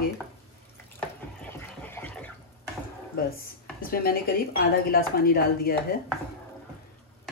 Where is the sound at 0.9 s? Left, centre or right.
Centre.